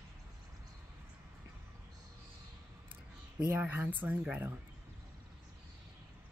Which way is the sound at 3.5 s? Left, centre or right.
Right.